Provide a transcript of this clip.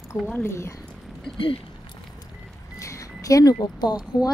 Kuab li. Thiab nws puas pom huab.